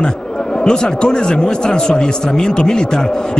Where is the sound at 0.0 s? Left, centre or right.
Centre.